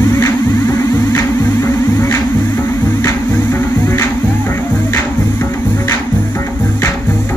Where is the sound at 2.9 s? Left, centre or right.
Left.